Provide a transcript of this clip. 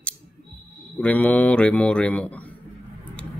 Remove, remove, remove.